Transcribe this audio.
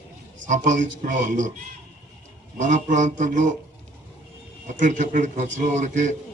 సంపాదించుకునే వాళ్ళు ఉన్నారు. మన ప్రాంతంలో అక్కడికక్కడి ఖర్చుల వరకే.